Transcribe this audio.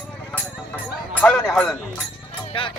हळून हळून.